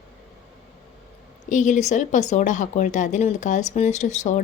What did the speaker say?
ಈಗ ಇಲ್ಲಿ ಸ್ವಲ್ಪ ಸೋಡಾ ಹಾಕ್ಕೊಳ್ತಾ ಇದ್ದೀನಿ, ಒಂದು 1/4 ಸ್ಪೂನಷ್ಟು ಸೋಡಾ.